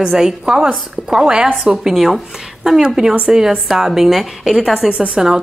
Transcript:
Aí qual é a sua opinião. Na minha opinião, vocês já sabem, né? Ele tá sensacional.